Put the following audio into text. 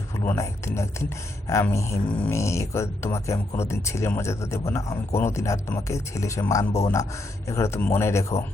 ভুলবো না। একদিন একদিন আমি তোমাকে আমি কোনোদিন ছেলের মর্যাদা দেবো না, আমি কোনোদিন আর তোমাকে ছেলে সে মানবো না, এ কথা তুমি মনে রেখো।